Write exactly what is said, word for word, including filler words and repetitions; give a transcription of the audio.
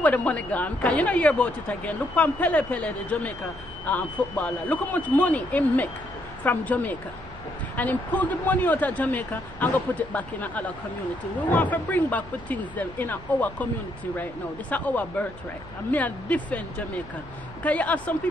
Where the money gone? Because you don't hear about it again. Look on Pele Pele, the Jamaica um, footballer. Look how much money he make from Jamaica. And he pull the money out of Jamaica and go put it back in our community. We want to bring back the things them in our community right now. This is our birthright. And me I defend Jamaica. Because you have some people.